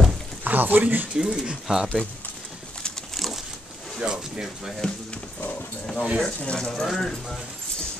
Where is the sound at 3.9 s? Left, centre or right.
Centre.